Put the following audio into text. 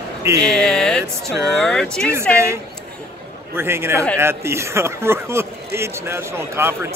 It's Tour Tuesday. We're hanging out at the Royal LePage National Conference.